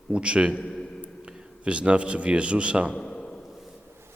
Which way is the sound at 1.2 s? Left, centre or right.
Centre.